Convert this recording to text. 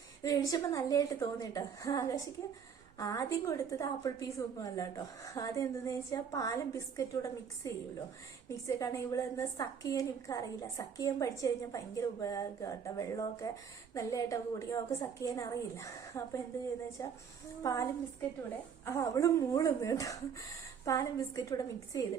ഇത് മേടിച്ചപ്പോൾ നല്ലതായിട്ട് തോന്നി കേട്ടോ. ആകാശിക്ക് ആദ്യം കൊടുത്തത് ആപ്പിൾ പീസ് ഒന്നും അല്ല കേട്ടോ. ആദ്യം എന്തെന്ന് വെച്ചാൽ പാലും ബിസ്ക്കറ്റും കൂടെ മിക്സ് ചെയ്യുമല്ലോ. മിക്സ് കാരണം ഇവിടെ നിന്ന് സക്ക് ചെയ്യാൻ എനിക്ക് അറിയില്ല. സക്ക് ചെയ്യാൻ പഠിച്ചു കഴിഞ്ഞാൽ ഭയങ്കര ഉപയോഗം കേട്ടോ. വെള്ളമൊക്കെ നല്ലതായിട്ട് അവൾക്ക് കുടിക്കാൻ, അവൾക്ക് സക്ക് ചെയ്യാൻ അറിയില്ല. അപ്പോൾ എന്ത് ചെയ്യുന്നത് വെച്ചാൽ പാലും ബിസ്ക്കറ്റും കൂടെ, അവളും മൂളുന്നു കേട്ടോ, പാലും ബിസ്ക്കറ്റും കൂടെ മിക്സ് ചെയ്തിട്ട്.